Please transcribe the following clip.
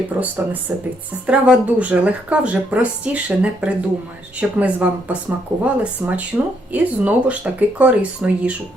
Просто не сидиться. Страва дуже легка, вже простіше не придумаєш, щоб ми з вами посмакували смачну і знову ж таки корисну їжу.